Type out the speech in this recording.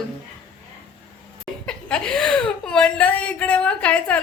मंडळी, इकडे मग काय चालू?